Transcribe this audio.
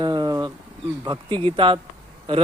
भक्तिगीतात.